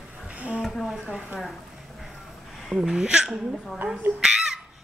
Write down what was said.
You can always go for eating disorders.